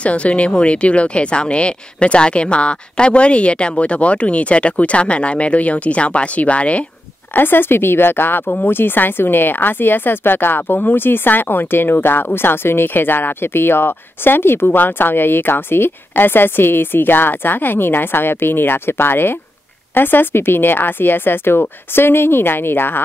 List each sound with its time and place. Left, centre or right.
0.0 s speech: left
7.3 s speech: left
19.9 s speech: left